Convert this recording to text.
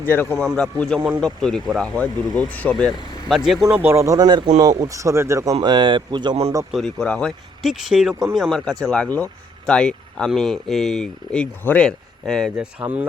যেরকম আমরা পুজো মণ্ডপ তৈরি করা হয় দুর্গোৎসবের বা যে কোনো বড় ধরনের কোনো উৎসবের যেরকম পুজো মণ্ডপ তৈরি করা হয়, ঠিক সেই রকমই আমার কাছে লাগলো। তাই আমি এই ঘরের যে সামনা।